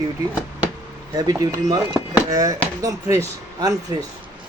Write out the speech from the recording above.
Duty, heavy ডিউটির মাল, একদম ফ্রেশ, আনফ্রেশ।